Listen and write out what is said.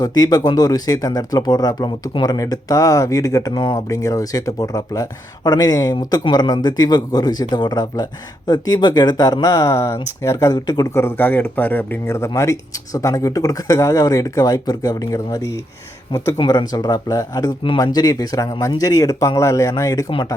So Deepak வந்து ஒரு விஷயத்தை அந்த இடத்துல போடுறாப்புல, முத்துக்குமரன் எடுத்தால் வீடு கட்டணும் அப்படிங்கிற ஒரு விஷயத்தை போடுறாப்புல. உடனே முத்துக்குமரன் வந்து தீபக்கு ஒரு விஷயத்தை போடுறாப்புல. ஸோ தீபக் எடுத்தாருன்னா யாருக்காவது விட்டு கொடுக்கறதுக்காக எடுப்பார் அப்படிங்கிறத மாதிரி, ஸோ தனக்கு விட்டு கொடுக்கறதுக்காக அவர் எடுக்க வாய்ப்பு இருக்குது அப்படிங்கிறது மாதிரி முத்துக்குமரன் சொல்கிறாப்புல. அடுத்து வந்து மஞ்சரியை பேசுகிறாங்க. மஞ்சரி எடுப்பாங்களா இல்லையானா எடுக்க மாட்டாங்க.